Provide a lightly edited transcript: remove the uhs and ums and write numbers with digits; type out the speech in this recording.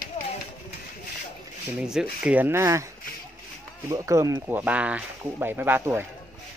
Thì mình dự kiến cái bữa cơm của bà cụ 73 tuổi.